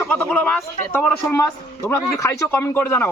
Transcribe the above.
কতগুলো মাছ, এত বড় শোল মাছ তোমরা যদি খাইছো কমেন্ট করে জানাও।